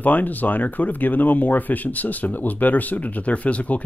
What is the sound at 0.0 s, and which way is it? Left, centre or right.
Speech, left.